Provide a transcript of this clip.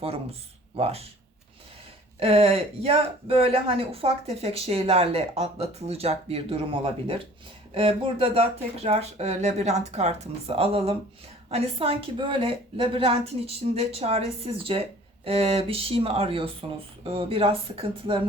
Borumuz var. Ya böyle hani ufak tefek şeylerle atlatılacak bir durum olabilir. Burada da tekrar labirent kartımızı alalım. Hani sanki böyle labirentin içinde çaresizce bir şey mi arıyorsunuz? Biraz sıkıntılarınız